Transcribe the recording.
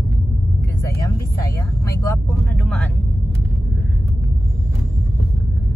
Because I am Bisaya, may gwapong na dumaan.